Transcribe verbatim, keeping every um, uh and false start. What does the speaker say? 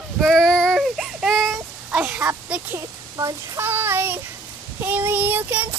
Burns. I have to keep on trying. Haley, you can.